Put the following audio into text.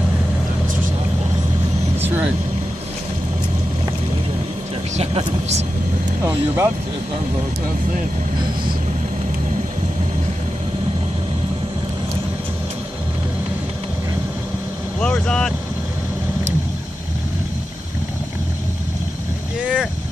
Mr. Softball. That's right. You need to tear his arms. Oh, you're about to tear his arms off. That's what I'm saying. Blower's on. In gear.